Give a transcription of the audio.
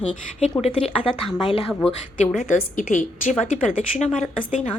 हे कुठेतरी आता थांबायला हवं. तेवढ्यातच इथे जेव्हा ती प्रदक्षिणा मारत असते ना.